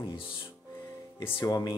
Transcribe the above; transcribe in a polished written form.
isso. Esse homem